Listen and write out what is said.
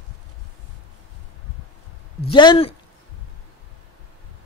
Then.